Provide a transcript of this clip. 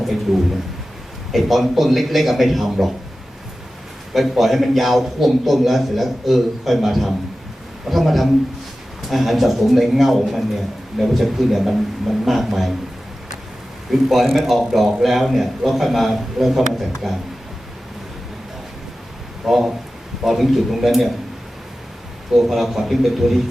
ไปดูนะ ไอ้ตอนต้นเล็กๆก็ไม่ทำหรอก ไปปล่อยให้มันยาวท่วมต้นแล้วเสร็จแล้วค่อยมาทำเพราะถ้ามาทำ อาหารสะสมในเง่าของมันเนี่ยในวัชพืชเนี่ยมันมากมาย หรือปล่อยให้มันออกดอกแล้วเนี่ยเราค่อยมาจัดการ พอถึงจุดตรงนั้นเนี่ย ตัวพาราควอตที่เป็นตัวที่